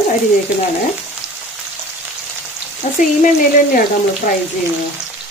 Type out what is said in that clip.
അരിഞ്ഞേക്കുന്നതാണ്. ആ സെയിം എണ്ണയിൽ തന്നെയാണ് നമ്മൾ ഫ്രൈ ചെയ്യുന്നത്.